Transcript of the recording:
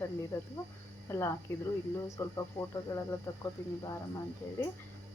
ಇರೋದು ಎಲ್ಲ ಹಾಕಿದ್ರು. ಇಲ್ಲೂ ಸ್ವಲ್ಪ ಫೋಟೋಗಳೆಲ್ಲ ತಕ್ಕೋತೀನಿ ಬಾರಮ್ಮ ಅಂತೇಳಿ.